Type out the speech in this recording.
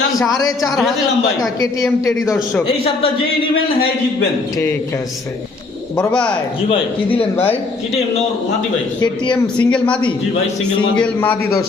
4,500 টাকা KTM teddy দর্শক। এই সপ্তাহ যেই নিবেন হ্যাঁ জিতবেন। ঠিক আছে বড় ভাই। জি ভাই। কি দিলেন ভাই? কেটিএম নর মাদি ভাই। কেটিএম সিঙ্গেল মাদি? জি ভাই, single মাদি। সিঙ্গেল মাদি।